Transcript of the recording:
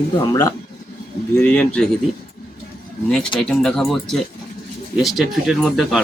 কিন্তু আমরা ভেরিয়েন্ট রেখে দিই। নেক্সট আইটেম দেখাবো হচ্ছে স্ট্রেট ফিটের মধ্যে।